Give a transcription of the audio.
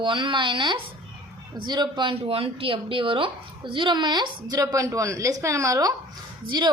1 minus 0.1 t அப்படியே வரும். 0 minus 0.1 less பண்ண வரும். 0.